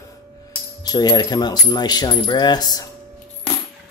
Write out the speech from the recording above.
Show you how to come out with some nice shiny brass.